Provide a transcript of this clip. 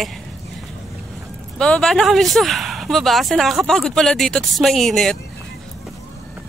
Bababa na kami sa baba kasi nakakapagod pala dito tapos mainit.